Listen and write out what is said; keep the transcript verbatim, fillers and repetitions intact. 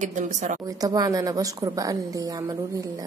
جدا بصراحة. وطبعا أنا بشكر بقى اللي عملوا لي.